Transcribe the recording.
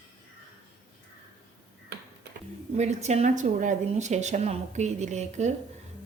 വെളിച്ചെണ്ണ ചൂടായതിന് ശേഷം നമുക്ക് ഇതിലേക്ക്